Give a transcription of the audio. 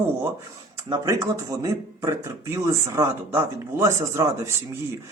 Наприклад, вони претерпіли зраду, да, відбулася зрада в сім'ї.